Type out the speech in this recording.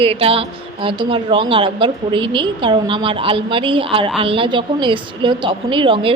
এটা তোমার রং আরেকবার করেই নিই, কারণ আমার আলমারি আর আলনা যখন এসেছিলো তখনই রঙের।